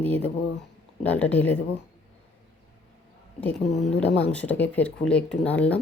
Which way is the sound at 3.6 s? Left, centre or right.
Left.